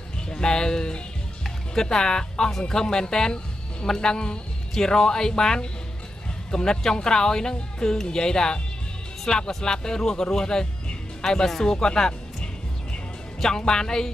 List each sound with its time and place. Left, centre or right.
0.3 s speech: centre
13.4 s speech: centre